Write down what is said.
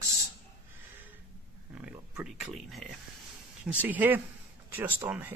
And we got pretty clean here. You can see here, just on here.